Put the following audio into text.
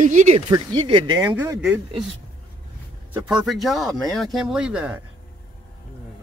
Dude, you did damn good, dude. It's a perfect job, man. I can't believe that.